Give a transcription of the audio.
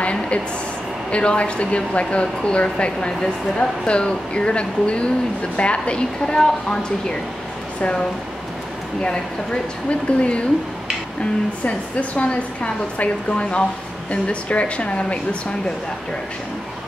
It'll actually give like a cooler effect when it is lit up. So you're gonna glue the bat that you cut out onto here. So you gotta cover it with glue. And since this one is kind of looks like it's going off in this direction, I'm gonna make this one go that direction.